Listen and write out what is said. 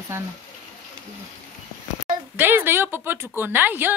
Sana. Guys, ndio hiyo popo tuko nayo.